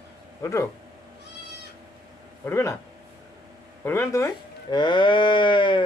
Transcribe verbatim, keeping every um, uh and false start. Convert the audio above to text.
ওঠো, উঠবে না, উঠবে না তুমি? এ।